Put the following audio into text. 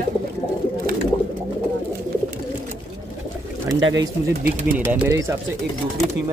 अंडा गाइस मुझे दिख भी नहीं रहा है, मेरे हिसाब से एक दूसरी फीमेल।